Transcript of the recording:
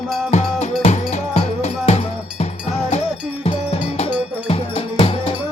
मामा, ओ श्री बाळू मामा, आरती करीतो तो चरणी प्रेम.